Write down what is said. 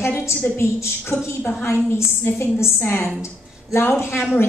Headed to the beach, Cookie behind me sniffing the sand. Loud hammering.